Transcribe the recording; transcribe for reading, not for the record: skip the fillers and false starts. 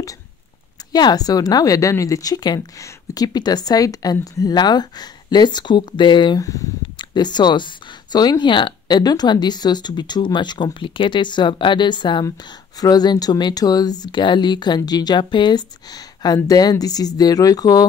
Yeah, so now we are done with the chicken. We keep it aside and now let's cook the sauce. So in here, I don't want this sauce to be too much complicated, so I've added some frozen tomatoes, garlic and ginger paste, and then this is the Royco.